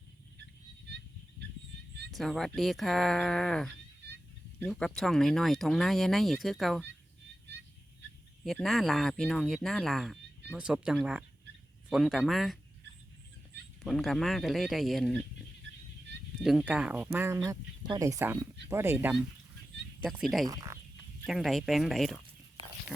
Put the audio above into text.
สวัสดีค่ะ อยู่กับช่องน้อยๆทงนายายในอีกคือเก่า เฮ็ดหน้าลาพี่น้องเฮ็ดหน้าลาบ่สบจังหวะ ฝนกะมา ฝนกะมาก็เลยได้เย็น ดึงกาออกมาพอได้สามพอได้ดำ จักสิได้ จังใดแปลงใดดอก